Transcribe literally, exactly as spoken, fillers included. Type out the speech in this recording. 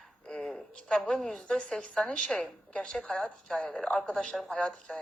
E, kitabın yüzde sekseni şey, gerçek hayat hikayeleri, arkadaşlarım hayat hikayeleri.